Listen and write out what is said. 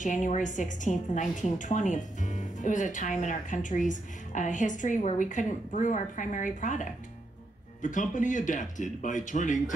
January 16th, 1920. It was a time in our country's history where we couldn't brew our primary product. The company adapted by turning to